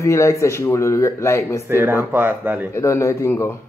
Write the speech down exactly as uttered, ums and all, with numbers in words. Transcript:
Feel like say she will like me still, Say that pass, Dolly. You don't know thing go.